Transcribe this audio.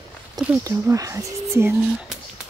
Tôi cho vào hạ xí nó.